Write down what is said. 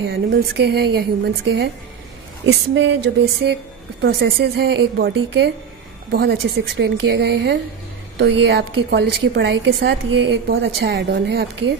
Animals के हैं या ह्यूमंस के हैं। इसमें जो बेसिक प्रोसेसेस हैं एक बॉडी के बहुत अच्छे से एक्सप्लेन किए गए हैं। तो ये आपकी कॉलेज की पढ़ाई के साथ ये एक बहुत अच्छा एड ऑन है आपके।